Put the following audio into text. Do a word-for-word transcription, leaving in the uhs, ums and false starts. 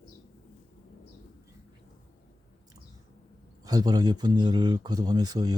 활발하게 분열을 거듭하면서.